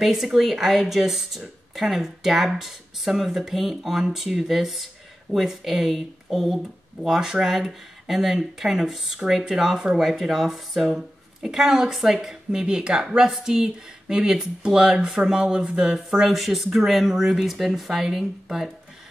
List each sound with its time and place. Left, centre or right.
0.0 s speech: centre